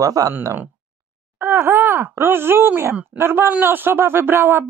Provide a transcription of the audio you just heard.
Wannę. Aha, rozumiem. Normalna osoba wybrałaby.